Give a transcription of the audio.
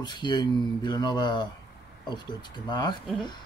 Hier in Vilanova auf Deutsch gemacht.